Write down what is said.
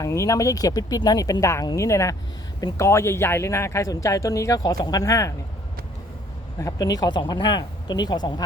อย่างนี้นะไม่ใช่เขียวปิดๆนะนี่เป็นด่างอย่างนี้เลยนะเป็นกอใหญ่ๆเลยนะใครสนใจต้นนี้ก็ขอ2,500เนี่ย นะครับต้นนี้ขอ2,500ต้นนี้ขอ2,000